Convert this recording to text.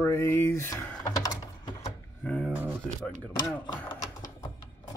Trays. Let's see if I can get them out.